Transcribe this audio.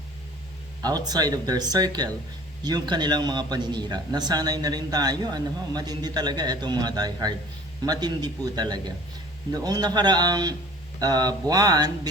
Outside of their circle, yung kanilang mga paninira. Nasanay na rin tayo, ano ho, matindi talaga itong mga diehard. Matindi po talaga. Noong nakaraang buwan,